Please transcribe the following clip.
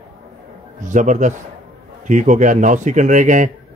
ज़बरदस्त, ठीक हो गया। 9 सेकंड रह गए।